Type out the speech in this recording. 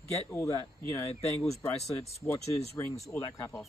Get all that, you know, bangles, bracelets, watches, rings, all that crap off.